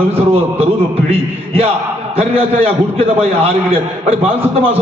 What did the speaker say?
सर्व तरुण पिढी या खर्याच्या या गुटख्याच्या बाई आहारी गेली आहेत. अरे माणसं तर माणसं.